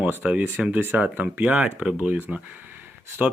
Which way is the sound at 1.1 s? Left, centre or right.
Right.